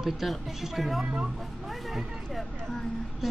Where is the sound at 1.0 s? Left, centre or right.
Centre.